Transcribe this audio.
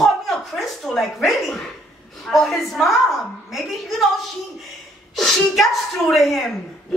Call me a crystal, like really? Or his mom. Maybe, you know, she gets through to him.